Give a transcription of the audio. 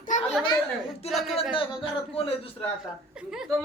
अगं मग तिला कळत नाही का घरात कोण आहे दुसरं आता? तो.